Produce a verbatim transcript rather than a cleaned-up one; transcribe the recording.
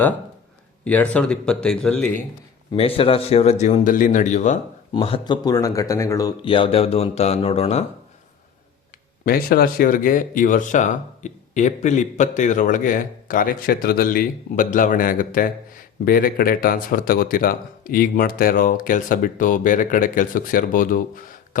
ಎರಡು ಸಾವಿರದ ಇಪ್ಪತ್ತೈದರಲ್ಲಿ ಮೇಷರಾಶಿಯವರ ಜೀವನದಲ್ಲಿ ನಡೆಯುವ ಮಹತ್ವಪೂರ್ಣ ಘಟನೆಗಳು ಯಾವ್ದ್ಯಾವುದು ಅಂತ ನೋಡೋಣ. ಮೇಷರಾಶಿಯವರಿಗೆ ಈ ವರ್ಷ ಏಪ್ರಿಲ್ ಇಪ್ಪತ್ತೈದರ ಒಳಗೆ ಕಾರ್ಯಕ್ಷೇತ್ರದಲ್ಲಿ ಬದಲಾವಣೆ ಆಗುತ್ತೆ. ಬೇರೆ ಕಡೆ ಟ್ರಾನ್ಸ್ಫರ್ ತಗೋತೀರಾ, ಈಗ ಮಾಡ್ತಾ ಇರೋ ಕೆಲಸ ಬಿಟ್ಟು ಬೇರೆ ಕಡೆ ಕೆಲಸಕ್ಕೆ ಸೇರ್ಬೋದು.